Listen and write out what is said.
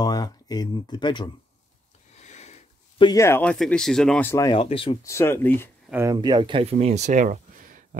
In the bedroom. But yeah, I think this is a nice layout. This would certainly be okay for me and Sarah.